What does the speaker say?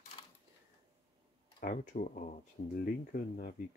AutoArt, linke Navigation.